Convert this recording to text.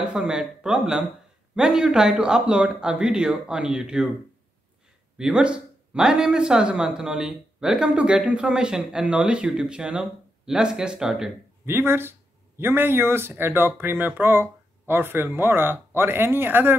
Format problem when you try to upload a video on YouTube. Viewers, my name is Zaman Tanoli. Welcome to Get Information and Knowledge YouTube channel. Let's get started. Viewers, you may use Adobe Premiere Pro or Filmora or any other